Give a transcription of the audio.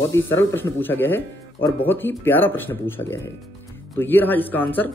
बहुत ही सरल प्रश्न पूछा गया है और बहुत ही प्यारा प्रश्न पूछा गया है। तो ये रहा इसका आंसर।